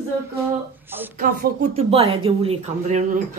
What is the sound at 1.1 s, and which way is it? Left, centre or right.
Speech, right.